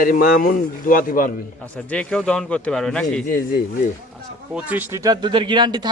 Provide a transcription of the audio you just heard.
মামুন দোয়াতে পারবে। আচ্ছা, যে কেউ দহন করতে পারবে নাকি? জি জি জি। আচ্ছা, 25 লিটার দুধের গ্যারান্টি।